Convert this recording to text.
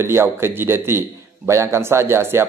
Beliau ke JDT. Bayangkan saja siapa.